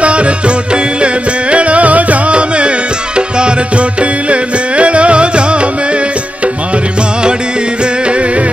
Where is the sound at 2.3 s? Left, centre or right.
Right.